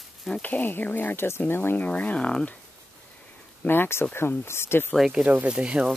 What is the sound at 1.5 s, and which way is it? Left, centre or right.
Speech, left.